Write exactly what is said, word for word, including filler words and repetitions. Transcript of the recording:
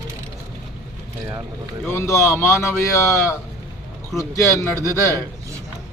ಈ ಒಂದು ಅಮಾನವೀಯ ಕೃತ್ಯ ಏನ್ ನಡೆದಿದೆ.